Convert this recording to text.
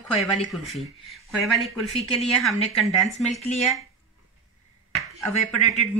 खोए वाली कुल्फ़ी। खोए वाली कुल्फ़ी के लिए हमने कंडेंस मिल्क लिया है, एवेपोरेटेड।